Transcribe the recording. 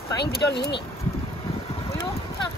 反应比较灵敏。哎呦，看。